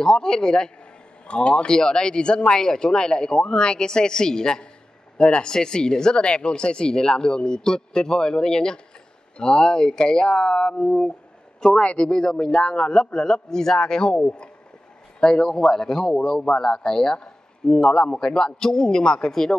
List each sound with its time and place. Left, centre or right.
0.0 s speech: left
1.2 s speech: left
1.7 s speech: left
11.6 s speech: centre
15.1 s speech: left